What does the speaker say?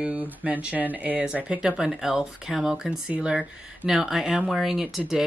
Mention is I picked up an e.l.f. Camo Concealer. Now I am wearing it today.